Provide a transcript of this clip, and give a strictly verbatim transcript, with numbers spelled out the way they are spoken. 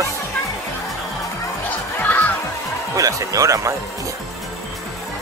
Uy, la señora, madre mía.